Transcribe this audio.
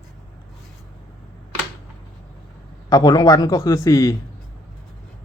เอาผลรางวัลก็คือ4